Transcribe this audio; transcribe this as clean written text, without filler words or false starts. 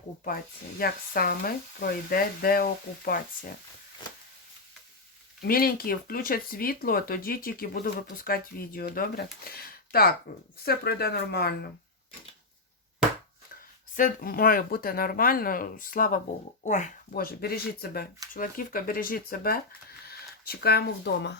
Деокупація. Як саме пройде деокупація? Міленькі, включать світло, тоді тільки буду випускати відео, добре? Так, все пройде нормально. Все має бути нормально, слава Богу. Ой, Боже, бережіть себе. Чулаківка, бережіть себе. Чекаємо вдома.